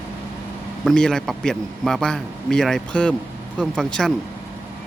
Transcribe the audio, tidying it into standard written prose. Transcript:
มันมีอะไรปรับเปลี่ยนมาบ้าง มีอะไรเพิ่มฟังก์ชัน